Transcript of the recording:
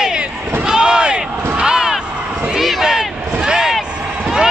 9, 8, 7, 6,